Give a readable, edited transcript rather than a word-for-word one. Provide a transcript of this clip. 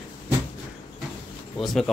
उसमें।